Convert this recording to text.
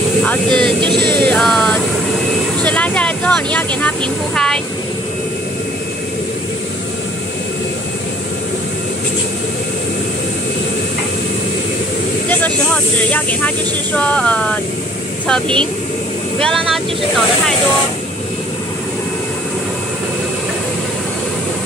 好，纸就是拉下来之后，你要给它平铺开。这个时候纸要给它就是说扯平，不要让它就是抖得太多。